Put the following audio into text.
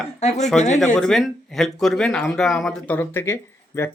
সহযোগিতা করবেন, হেল্প করবেন। আমরা আমাদের তরফ থেকে।